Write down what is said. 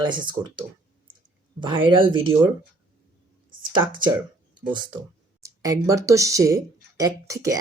Analysis করতো, viral ভিডিওর structure বুঝতো। একবার তো সে 1 থেকে